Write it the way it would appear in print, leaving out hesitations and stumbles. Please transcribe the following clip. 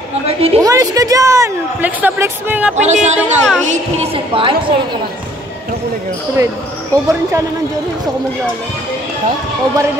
Number 23. Umalis ka dyan! Flex na flex mo yung apelyido Oras natin ay mo ah. 8 minutes and 5 seconds. Red. Poba rin sana ng Jordan sa kumaglala. Ha? Poba rin.